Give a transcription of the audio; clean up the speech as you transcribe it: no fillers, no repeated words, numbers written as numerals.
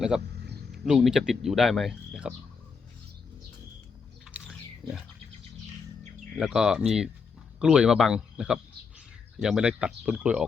นะครับ ลูกนี้จะติดอยู่ได้ไหมนะครับ นะ แล้วก็มีกล้วยมาบังนะครับ ยังไม่ได้ตัดต้นกล้วยออก